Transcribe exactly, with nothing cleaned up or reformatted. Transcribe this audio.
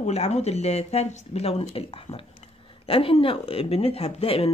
والعمود الثالث باللون الأحمر. الآن إحنا بنذهب دائما.